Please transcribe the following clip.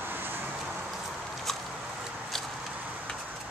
(no speech)